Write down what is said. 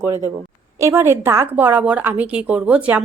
করে দেব। এবারে দাগ বরাবর আমি কি করব, যেমন